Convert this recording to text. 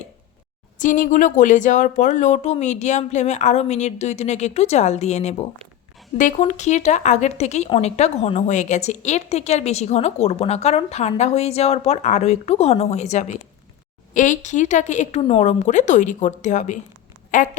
চিনিগুলো গলে যাওয়ার পর low to medium ফ্লেমে আরও মিনিট 2-3 একটু জাল দিয়ে নেব। দেখুন, ক্ষীরটা আগের থেকেই অনেকটা ঘন হয়ে গেছে। এর থেকে আর বেশি ঘন করব না, কারণ ঠান্ডা হয়ে যাওয়ার পর আরও একটু ঘন হয়ে যাবে। এই ক্ষীরটাকে একটু নরম করে তৈরি করতে হবে। একটা